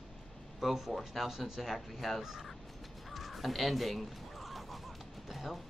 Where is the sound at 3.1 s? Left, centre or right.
Centre.